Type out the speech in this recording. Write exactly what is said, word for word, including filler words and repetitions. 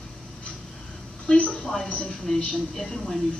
Please apply this information if and when you